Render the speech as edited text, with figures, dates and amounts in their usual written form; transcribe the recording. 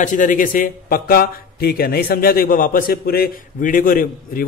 अच्छी तरीके से, पक्का? ठीक है, नहीं समझा तो एक बार वापस से पूरे वीडियो को।